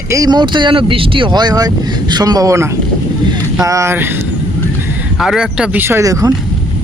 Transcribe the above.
এই মুহূর্তে যেন বৃষ্টি হয় হয় সম্ভাবনা। আর আরও একটা বিষয় দেখুন।